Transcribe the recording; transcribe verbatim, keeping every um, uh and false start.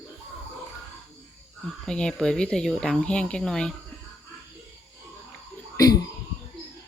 พ่อใหญ่เปิดวิทยุดังแห้งจักหน่อย